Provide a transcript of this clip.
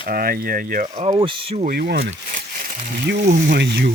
Ай-яй-яй. А ось сьо, Іване. Ё-моё.